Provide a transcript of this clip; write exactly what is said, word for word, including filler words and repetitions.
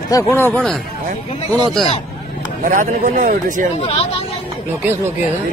कौन हो पण कौन होता है? रात ने कौन लोकेश लोकेश।